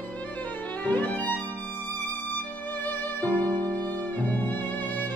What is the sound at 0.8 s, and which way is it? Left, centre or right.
Violin, left.